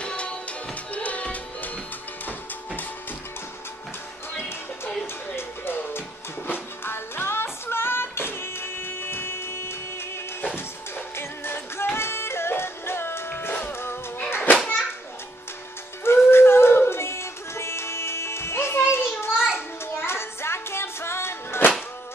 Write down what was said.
I lost my keys in the great unknown. Call me please, 'cause I can't find my.